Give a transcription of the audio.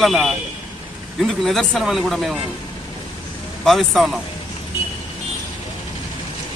ఇందుకు నిదర్శనమని కూడా మేము భావిస్తా ఉన్నాం.